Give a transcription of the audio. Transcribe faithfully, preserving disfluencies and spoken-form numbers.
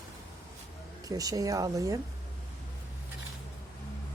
Köşeye alayım.